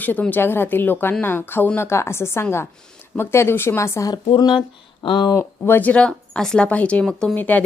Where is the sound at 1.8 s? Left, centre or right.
Left.